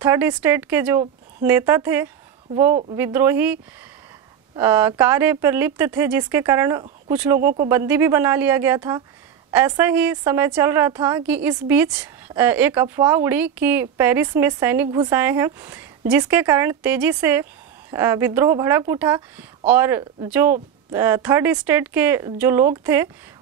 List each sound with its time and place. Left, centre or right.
0.0 s a woman's voice: centre
2.7 s speech: right
3.0 s a woman's voice: centre
4.6 s a woman's voice: centre